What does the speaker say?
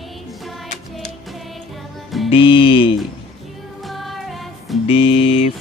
D. D.